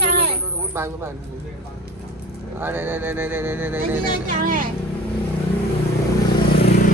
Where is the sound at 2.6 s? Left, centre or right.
Centre.